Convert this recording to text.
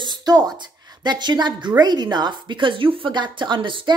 Thought that you're not great enough because you forgot to understand.